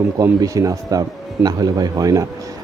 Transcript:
কম বেশি নাস্তা না হলে ভাই হয় না।